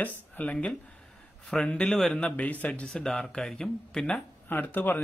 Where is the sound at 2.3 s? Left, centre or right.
Centre.